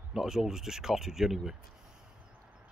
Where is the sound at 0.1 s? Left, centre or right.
Centre.